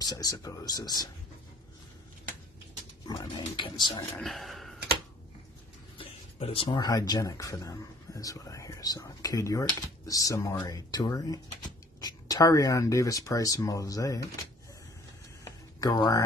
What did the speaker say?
I suppose, is my main concern. But it's more hygienic for them, is what I hear. So, Cade York, Samori Toure, Tyrion Davis-Price Mosaic,